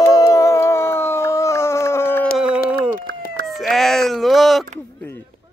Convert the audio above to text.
Cê é louco, filho.